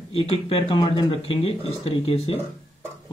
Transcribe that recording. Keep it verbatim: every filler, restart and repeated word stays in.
एक एक पैर का मार्जिन रखेंगे इस तरीके से।